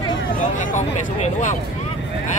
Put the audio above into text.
Con là con của mẹ Xuân Hiền đúng không? Phải.